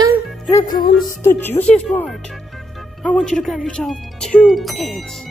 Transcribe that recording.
And here comes the juiciest part. I want you to grab yourself 2 eggs.